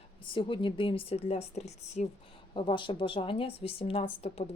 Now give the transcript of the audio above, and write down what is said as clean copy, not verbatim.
Сьогодні дивимося для стрільців ваше бажання з 18 по